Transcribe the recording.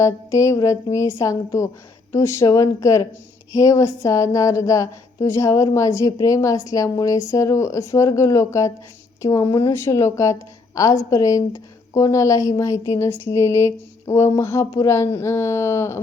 ते व्रत मी सांगतो, तू श्रवण कर. हे वत्सा नारदा, तुझ्यावर माझे प्रेम असल्यामुळे सर्व स्वर्गलोकात किंवा मनुष्यलोकात आजपर्यंत कोणालाही माहिती नसलेले व महापुराण.